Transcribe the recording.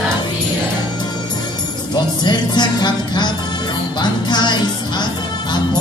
Spod serca kap kap, rąbanka i schab, a